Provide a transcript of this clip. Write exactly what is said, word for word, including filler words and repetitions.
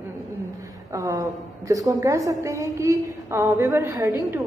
जिसको हम कह सकते हैं कि we were heading to.